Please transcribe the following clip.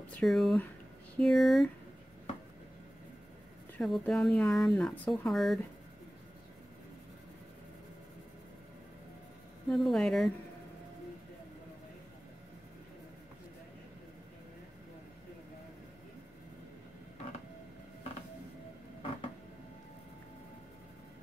Through here, travel down the arm, not so hard. A little lighter.